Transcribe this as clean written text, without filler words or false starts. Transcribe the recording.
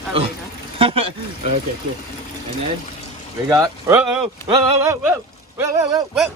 Oh, there you go. Okay, cool. And then we got, whoa, whoa, whoa, whoa, whoa, whoa, whoa, whoa, whoa.